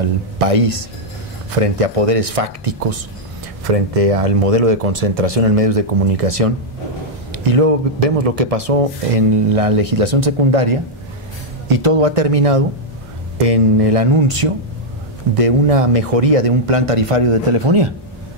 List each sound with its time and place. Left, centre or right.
0.0 s speech: right